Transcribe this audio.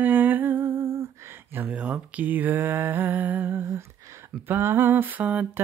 Jeg vil opgive alt, bare for.